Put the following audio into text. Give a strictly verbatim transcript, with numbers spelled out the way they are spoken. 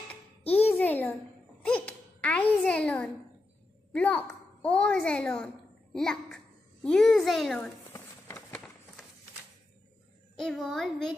E is alone. Pick, I is alone. Block, O is alone. Luck, U is alone. Evolve with.